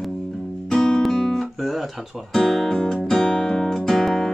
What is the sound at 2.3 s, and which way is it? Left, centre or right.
Speech, centre.